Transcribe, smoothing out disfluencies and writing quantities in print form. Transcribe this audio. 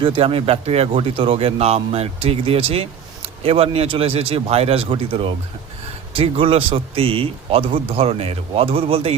ভিডিওতে আমি ব্যাকটেরিয়া ঘটিত রোগের নাম ট্রিক দিয়েছি। এবার নিয়ে চলে এসেছি ভাইরাস ঘটিত রোগ। ট্রিকগুলো সত্যিই অদ্ভুত ধরনের, অদ্ভুত বলতে।